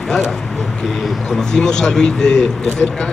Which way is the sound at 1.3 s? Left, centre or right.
Centre.